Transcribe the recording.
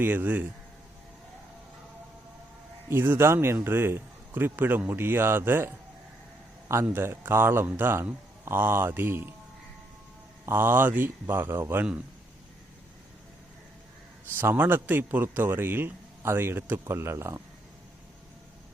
எது இதுதான் என்று குறிப்பிட முடியாத அந்த காலம்தான் ஆதி. ஆதி பகவன். சமணத்தை பொறுத்தவரையில் அதை எடுத்துக்கொள்ளலாம்.